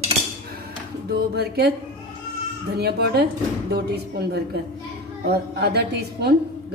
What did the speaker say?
2 भरकर धनिया powder, 2 teaspoon भरकर, और आधा टीस्पून।